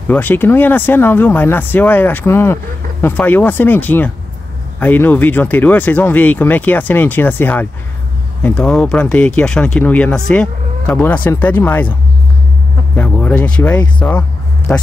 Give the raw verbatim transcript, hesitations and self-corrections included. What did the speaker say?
Eu achei que não ia nascer não, viu? Mas nasceu, acho que não, não falhou uma sementinha. Aí no vídeo anterior, vocês vão ver aí como é que é a sementinha da serralha. Então eu plantei aqui achando que não ia nascer, acabou nascendo até demais, ó. E agora a gente vai só tá.